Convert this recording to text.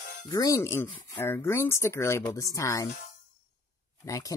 Green ink, or green sticker label this time. And I can.